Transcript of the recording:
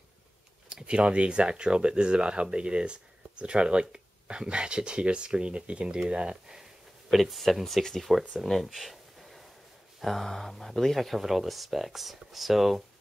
If you don't have the exact drill bit, this is about how big it is. So try to like match it to your screen if you can do that. But it's 7/64 of an inch. I believe I covered all the specs. So.